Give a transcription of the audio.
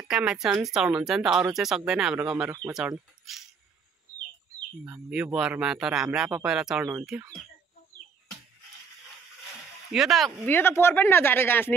कहाँ माथि चढ्नुहुन्छ नि त, अरू चाहिँ सक्दैन हाम्रो गाउँमा रुखमा चढ्नु। यो बरमा तर हाम्रो आपा पहिला चढ्नुहुन्थ्यो। यो त पोहोर पनि नझारे घाँस नि।